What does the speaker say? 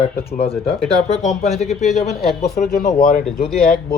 একটা চুলা যেটা, এটা আপনার কোম্পানি থেকে পেয়ে যাবেন 1 বছরের জন্য ওয়ারেন্টি। যদি 1